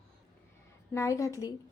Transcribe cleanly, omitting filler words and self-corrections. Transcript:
नाही घातली.